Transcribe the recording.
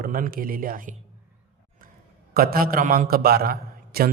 वर्णन केलेले आहे. कथा क्रमांक 12.